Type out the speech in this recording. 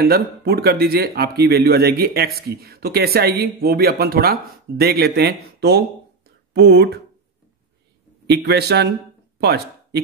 अंदर पुट कर दीजिए, आपकी वैल्यू आ जाएगी x की। तो कैसे आएगी वो भी अपन थोड़ा देख लेते हैं। तो put equation first.